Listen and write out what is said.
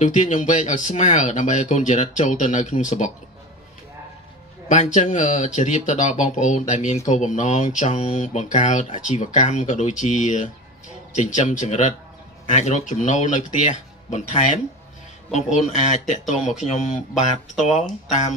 ទៅទៀតខ្ញុំវែកឲ្យស្មើដើម្បីឲ្យកូនចរិតចូលទៅនៅក្នុងសបុក។ បាទអញ្ចឹងជម្រាបទៅដល់បងប្អូនដែលមានគោលបំណងចង់បង្កើតអាជីវកម្មក៏ដូចជាចិញ្ចឹមចង្រិតអាចរកចំណូលនៅផ្ទះបន្ថែមបងប្អូនអាចតាក់ទងមកខ្ញុំបាទផ្ទាល់តាម។